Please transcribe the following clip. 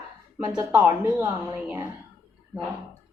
มันจะต่อเนื่องอะไรเงี้ย เนาะ